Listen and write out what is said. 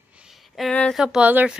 And a couple other